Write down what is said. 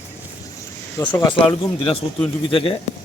দর্শক আসসালামু আলাইকুম, দিনাজপুর 20 থেকে।